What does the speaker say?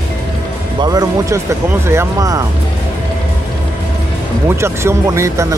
Va a haber mucho, ¿cómo se llama? Mucha acción bonita en el